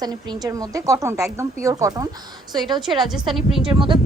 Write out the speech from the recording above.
প্রিন্টের মধ্যে কটনটা একদম pure cotton. So এটা হচ্ছে রাজস্থানি প্রিন্টের মধ্যে।